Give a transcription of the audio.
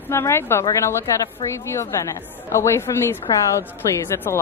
Not right, but we're going to look at a free view of Venice. Away from these crowds, please. It's a lot.